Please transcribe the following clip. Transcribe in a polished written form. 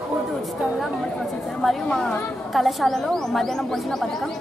పూర్తి ఉచితంగా మమ్మల్ని ప్రోత్సహించారు. మరియు మా కళాశాలలో మధ్యాహ్నం భోజన పథకం.